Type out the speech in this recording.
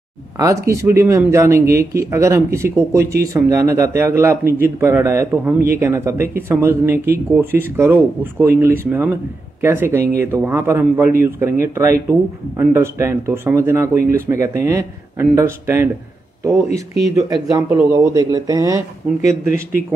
आज की इस वीडियो में हम जानेंगे कि अगर हम किसी को कोई चीज़ समझाना चाहते हैं, अगला अपनी जिद पर अड़ा है, तो हम ये कहना चाहते हैं कि समझने की कोशिश करो, उसको इंग्लिश में हम कैसे कहेंगे। तो वहाँ पर हम वर्ड यूज़ करेंगे try to understand. तो समझना को इंग्लिश में कहते हैं अंडरस्टैंड। तो इसकी जो एग्जाम्पल होगा वो देख लेते हैं। उनके दृष्टिकोण।